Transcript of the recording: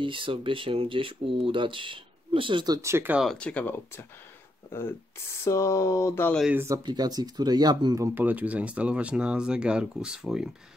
I sobie się gdzieś udać. Myślę, że to ciekawa opcja. Co dalej z aplikacji, które ja bym Wam polecił zainstalować na zegarku swoim?